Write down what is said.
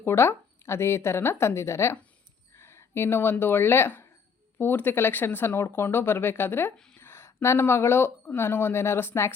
ಕೂಡ ಅದೇ ಥರನ ತಂದಿದ್ದಾರೆ. ಇನ್ನು ಒಂದು ಒಳ್ಳೆ ಪೂರ್ತಿ ಕಲೆಕ್ಷನ್ಸ ನೋಡಿಕೊಂಡು ಬರಬೇಕಾದ್ರೆ ನನ್ನ ಮಗಳು ನನಗೊಂದು ಏನಾದ್ರು ಸ್ನ್ಯಾಕ್ಸ್.